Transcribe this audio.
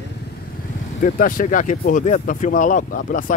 Tentar chegar aqui por dentro para filmar lá pela saída.